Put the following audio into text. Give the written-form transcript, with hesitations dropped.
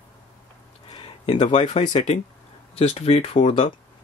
In the Wi-Fi setting, just wait for the